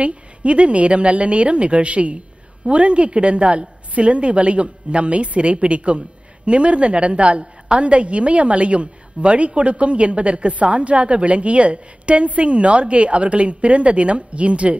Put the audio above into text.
இது நேரம் நல்ல நேரம் நிகழ்ச்சி. உறங்கி கிடந்தால் சிலந்தி வலையும் நம்மை சிறைப்பிடிக்கும், நிமிர்ந்து நடந்தால் அந்த இமயமலையும் வழி கொடுக்கும் என்பதற்கு சான்றாக விளங்கிய டென்சிங் நார்கே அவர்களின் பிறந்த தினம் இன்று.